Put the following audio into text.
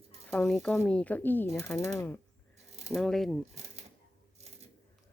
ฝั่งนี้ก็มีเก้าอี้นะคะ นั่ง นั่งเล่น